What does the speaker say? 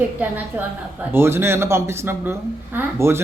పెట్టానా చూడండి. భోజనం ఏమన్నా పంపించినప్పుడు? ఆ? భోజనం.